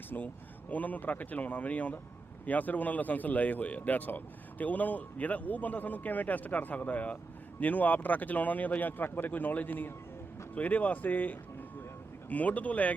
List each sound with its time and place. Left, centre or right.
0.1 s speech: left